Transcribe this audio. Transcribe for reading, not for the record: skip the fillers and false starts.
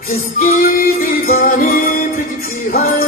जिसकी दीवानी ब्रिज की हर।